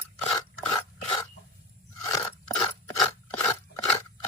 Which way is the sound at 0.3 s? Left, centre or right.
Centre.